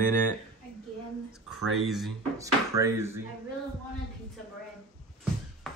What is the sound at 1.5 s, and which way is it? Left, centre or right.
Speech, centre.